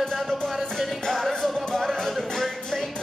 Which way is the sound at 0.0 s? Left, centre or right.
Centre.